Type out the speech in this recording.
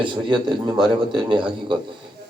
শরীয়ত, ইলমে মারিফত, ইলমে হাকিকত।